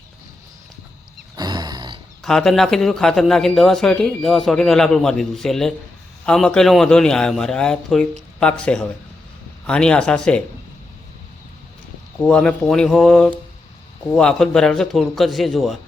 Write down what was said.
ખાતર નાખી દીધું, ખાતર નાખીને દવા છાંટી, દવા છાંટીને હલાકડું મારી દીધું છે. એટલે આ મકાઈનો વાંધો નહીં આવે મારે. આ થોડીક પાકશે હવે, આની આશા છે. કૂવા અમે પોણી હો, કૂવો આખો જ ભરાયેલો છે, થોડુંક જ છે જોવા.